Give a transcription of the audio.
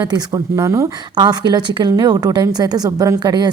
తీసుకుంటున్నాను. Half kilo చికెన్ని ఒక 2 టైమ్స్ అయితే శుభ్రంగా కడిగేసి.